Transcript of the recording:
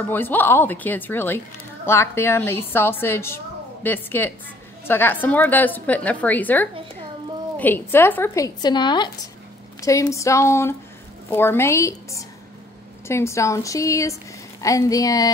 Boys, well, all the kids really like them, these sausage biscuits. So I got some more of those to put in the freezer. Pizza for pizza night. Tombstone for meat. Tombstone cheese. And then